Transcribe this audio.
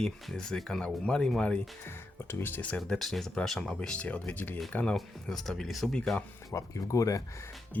Z kanału Mari Mari. Oczywiście serdecznie zapraszam, abyście odwiedzili jej kanał, zostawili subika, łapki w górę.